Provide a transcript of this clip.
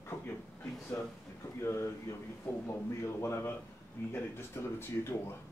Cook your pizza, cook your full-blown meal or whatever, and you get it just delivered to your door.